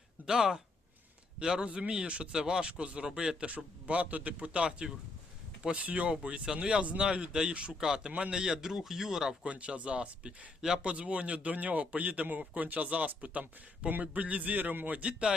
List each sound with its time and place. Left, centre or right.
0.3 s a man's voice: centre
1.6 s a man's voice: right; by 9.3 s centre
9.4 s speech: right